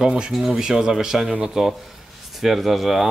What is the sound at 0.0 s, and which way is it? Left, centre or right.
Speech, centre.